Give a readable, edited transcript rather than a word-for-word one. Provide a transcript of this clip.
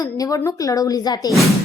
निवडणूक लढवली जाते.